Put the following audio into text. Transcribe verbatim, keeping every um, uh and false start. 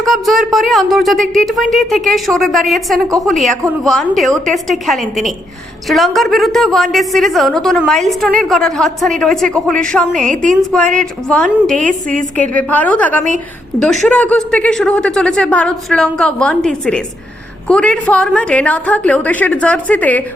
বিশ্বকাপ জয়ের পরে আন্তর্জাতিক টি টোয়েন্টি থেকে সরে দাঁড়িয়েছেন কোহলি। এখন ওয়ান ডে ও টেস্টে খেলেন তিনি। শ্রীলঙ্কার বিরুদ্ধে ওয়ান ডে সিরিজেও নতুন মাইলস্টোনের গড়ার হাতছানি রয়েছে কোহলির সামনে। তিন স্কোয়ারের one day series খেলবে ভারত। আগামী দোসরা আগস্ট থেকে শুরু হতে চলেছে Bharat Sri Lanka one day series. কুড়ির ফরম্যাটে না থাকলেও দেশের জার্সিতে।